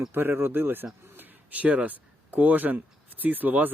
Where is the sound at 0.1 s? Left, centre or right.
Right.